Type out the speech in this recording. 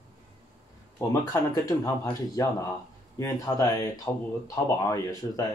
我们看的跟正常盘是一样的啊，因为它在淘宝上也是在。